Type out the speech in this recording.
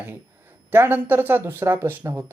त्यानंतरचा दुसरा प्रश्न होता.